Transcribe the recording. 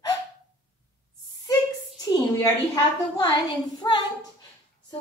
16. We already have the 1 in front. So